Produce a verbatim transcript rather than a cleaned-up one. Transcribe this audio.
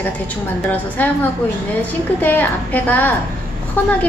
제가 대충 만들어서 사용하고 있는 싱크대 앞에가 훤하게.